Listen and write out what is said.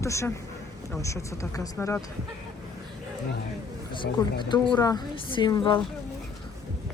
Ой, що це таке, снаряд? Скульптура, символ.